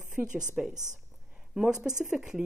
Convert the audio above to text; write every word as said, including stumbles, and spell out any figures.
Feature space. More specifically,